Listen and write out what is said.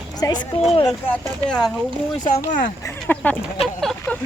Sa school. Ata te ah, huwag mo isama.